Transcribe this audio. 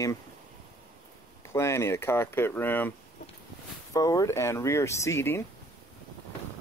Plenty of cockpit room. Forward and rear seating.